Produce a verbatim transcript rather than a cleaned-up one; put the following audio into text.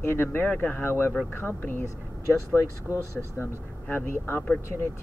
In America, however, companies, just like school systems, have the opportunity.